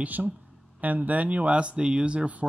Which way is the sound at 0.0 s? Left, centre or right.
Right.